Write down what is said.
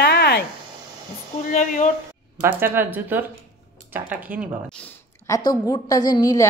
আয়, স্কুল যাবি, ওঠ। বাচ্চাটার জুতোর চাটা খেয়ে নি বাবা। এত গুড়টা যে নিলে।